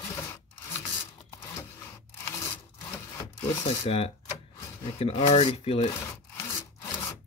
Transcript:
Just like that. I can already feel it.